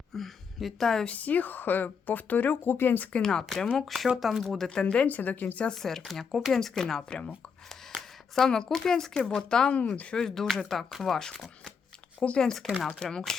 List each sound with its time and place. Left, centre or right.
0.1 s a woman's voice: centre
1.0 s speech: left
3.2 s speech: centre
3.8 s speech: centre
5.0 s speech: left
5.7 s speech: centre
8.4 s speech: centre
9.7 s speech: left
10.2 s speech: centre
12.6 s speech: centre
12.9 s speech: centre